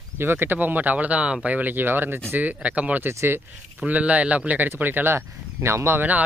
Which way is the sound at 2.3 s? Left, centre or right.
Right.